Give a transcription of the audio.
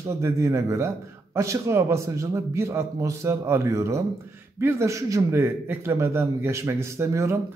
Dediğine göre açık hava basıncını 1 atmosfer alıyorum. Bir de şu cümleyi eklemeden geçmek istemiyorum.